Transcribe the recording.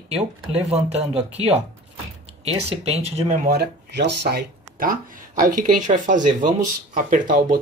Eu levantando aqui, ó, esse pente de memória já sai, tá? Aí o que que a gente vai fazer? Vamos apertar o botão.